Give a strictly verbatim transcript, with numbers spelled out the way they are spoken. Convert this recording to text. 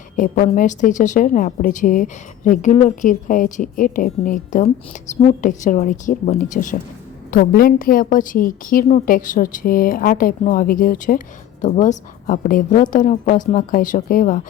એ પણ મેશ થઈ જશે અને આપણે જે રેગ્યુલર ખીર ખાઈએ છીએ એ ટાઈપની એકદમ સ્મૂથ ટેક્સચરવાળી ખીર બની જશે. તો બ્લેન્ડ થયા પછી ખીરનું ટેક્સચર છે આ ટાઈપનું આવી ગયું છે. તો બસ, આપણે વ્રત અને ઉપવાસમાં ખાઈ શકે એવા.